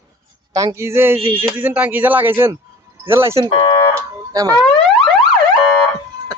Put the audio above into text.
টাঙ্কি যে দিছেন, টাঙ্কি যে লাগাইছেন, যে লাইছেন এমা।